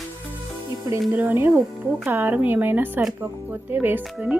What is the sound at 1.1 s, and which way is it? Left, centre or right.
Speech, right.